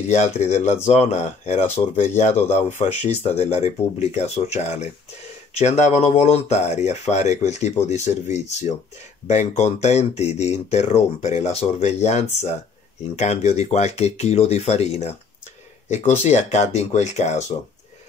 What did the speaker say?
Gli altri della zona era sorvegliato da un fascista della Repubblica Sociale. Ci andavano volontari a fare quel tipo di servizio, ben contenti di interrompere la sorveglianza in cambio di qualche chilo di farina. E così accadde in quel caso.